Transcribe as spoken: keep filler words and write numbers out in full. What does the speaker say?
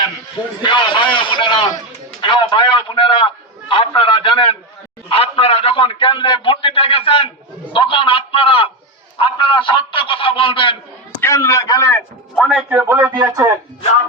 প্রিয় ভাই বোনেরা, প্রিয় ভাই বোনেরা, আপনারা জানেন, আপনারা যখন কেন্দ্রে ভোট দিতে গেছেন তখন আপনারা আপনারা সত্য কথা বলবেন। কেন্দ্রে গেলে অনেকে বলে দিয়েছে যে।